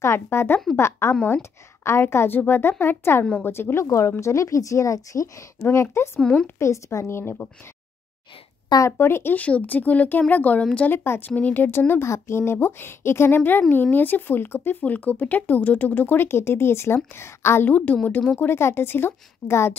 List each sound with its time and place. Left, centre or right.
0.0 s a woman's voice: left
3.8 s a woman's voice: left
5.6 s a woman's voice: left
8.8 s speech: left; by 10.9 s centre
10.9 s a woman's voice: left